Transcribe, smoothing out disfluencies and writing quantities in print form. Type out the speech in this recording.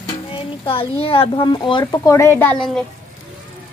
निकालिए, अब हम और पकौड़े डालेंगे।